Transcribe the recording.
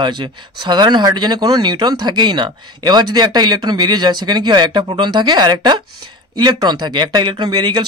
হয়েছে। সাধারণ হাইড্রোজেনে কোনো নিউট্রন থাকেই না। এবার যদি একটা ইলেকট্রন বেরিয়ে যায়, সেখানে কি হয়? একটা প্রোটন থাকে আর একটা ইলেকট্রন থাকে। একটা ইলেকট্রন বেরিয়ে গেলে।